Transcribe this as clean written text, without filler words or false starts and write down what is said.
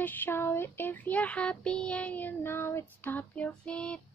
Show it. If you're happy and you know it, stop your feet.